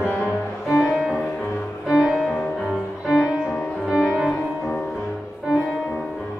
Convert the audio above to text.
(no speech)